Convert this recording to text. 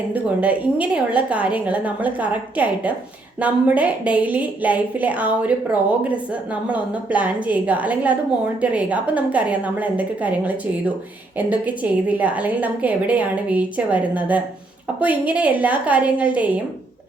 എന്തുകൊണ്ട്, ഇങ്ങനെയുള്ള കാര്യങ്ങൾ നമ്മൾ കറക്റ്റായിട്ട് നമ്മുടെ ഡെയിലി ലൈഫിലെ ആ ഒരു പ്രോഗ്രസ് നമ്മളൊന്ന് പ്ലാൻ ചെയ്യുക, അല്ലെങ്കിൽ അത് മോണിറ്റർ ചെയ്യുക. അപ്പം നമുക്കറിയാം നമ്മൾ എന്തൊക്കെ കാര്യങ്ങൾ ചെയ്തു, എന്തൊക്കെ ചെയ്തില്ല, അല്ലെങ്കിൽ നമുക്ക് എവിടെയാണ് വീഴ്ച വരുന്നത്. അപ്പോൾ ഇങ്ങനെ എല്ലാ കാര്യങ്ങളുടെയും